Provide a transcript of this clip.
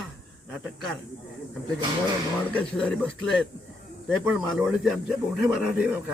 नाटककार आमचे गंगाराम मोहाडकर शेजारी बसले आहेत, ते पण मालवणीचे आमचे मोठे मराठी.